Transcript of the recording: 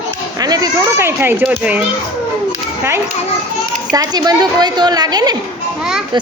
આનાથી થોડું કાંઈ થાય? જો જોઈએ, થાય? સાચી બંદૂક હોય તો લાગે ને. તો.